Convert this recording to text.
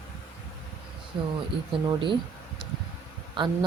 So ಈಗ ನೋಡಿ, ಅನ್ನ.